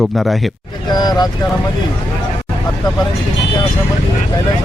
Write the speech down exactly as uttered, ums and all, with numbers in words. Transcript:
शोभणार आहे. त्या राजकारणामध्ये आत्तापर्यंत इतिहासामध्ये कैलास.